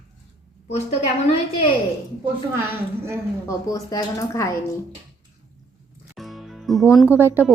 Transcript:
পোস্ত কেমন হয়েছে? পোস্ত। ও পোস্ত এখনো খায়নি। বোন খুব একটা।